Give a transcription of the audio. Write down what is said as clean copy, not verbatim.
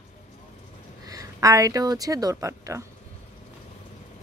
আর এটা হচ্ছে দোপাট্টা।